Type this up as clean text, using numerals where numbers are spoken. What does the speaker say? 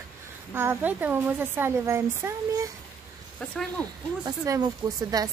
Поэтому мы засаливаем сами. По своему вкусу. По своему вкусу, да.